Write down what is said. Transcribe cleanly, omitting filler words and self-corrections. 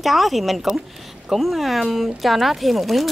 Chó thì mình cũng cho nó thêm một miếng.